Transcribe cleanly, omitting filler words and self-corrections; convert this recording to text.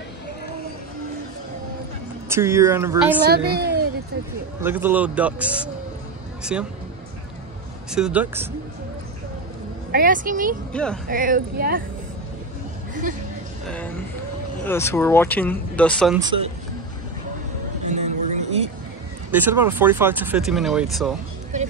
2-year anniversary. I love it. It's so cute. Look at the little ducks. See them? See the ducks? Are you asking me? Yeah. Yeah. And so we're watching the sunset. And then we're gonna eat. They said about a 45 to 50 minute wait, so.